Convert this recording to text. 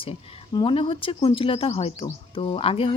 মনে হচ্ছে কুঞ্চিলতা হয়তো, তো আগে।